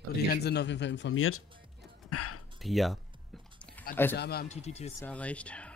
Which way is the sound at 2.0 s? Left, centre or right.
Left.